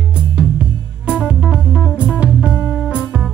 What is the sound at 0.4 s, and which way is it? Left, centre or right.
Music, centre.